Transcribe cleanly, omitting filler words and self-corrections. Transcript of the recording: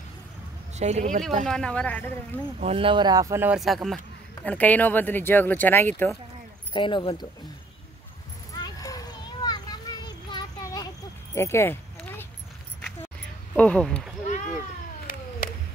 ಶೈಲಿಗೂ ಬರ್ತಾ 1 ಅವರ್ ಆಡಿದ್ರೆ 1 hour, half an hour ಸಾಕಮ್ಮ. ನನ್ನ ಕೈ ನೋವು ಬಂತು ನಿಜವಾಗ್ಲೂ, ಚೆನ್ನಾಗಿತ್ತು, ಕೈ ನೋವು ಬಂತು. ಯಾಕೆ? ಓಹೋ.